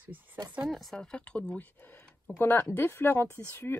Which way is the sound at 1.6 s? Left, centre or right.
Left.